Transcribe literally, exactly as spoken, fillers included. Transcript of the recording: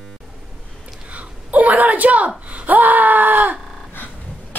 Oh my god, a job! Ah!